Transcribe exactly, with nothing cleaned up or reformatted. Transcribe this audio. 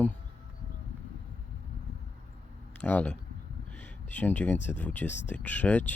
Ale tysiąc dziewięćset dwudziesty trzeci.